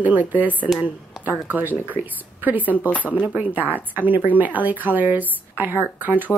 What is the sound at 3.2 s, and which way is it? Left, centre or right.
Speech, right.